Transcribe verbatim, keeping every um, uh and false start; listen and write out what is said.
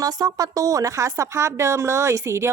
น็อตซอกประตูนะคะ สภาพเดิมเลยสีเดียว